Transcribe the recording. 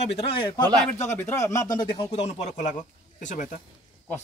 भित्र प्राइभेट जग्गाभित्र मापदण्ड देखाउनु कुदाउनु पर्यो खोलाको। त्यसो भए त।